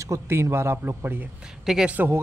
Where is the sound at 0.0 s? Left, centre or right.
Right.